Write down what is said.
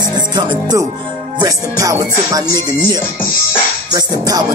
That's coming through. Rest in power to my nigga Nip. Rest in power.